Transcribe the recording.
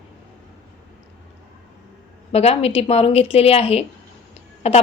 बघा, मी टीप मारून घेतलेली आहे. आता.